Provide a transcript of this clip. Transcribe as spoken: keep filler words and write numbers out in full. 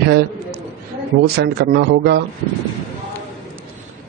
है वो सेंड करना होगा।